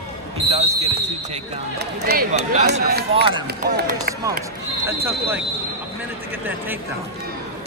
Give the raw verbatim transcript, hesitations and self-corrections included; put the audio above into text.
He does get a two takedown. But Messer fought him. Holy smokes. That took like a minute to get that takedown.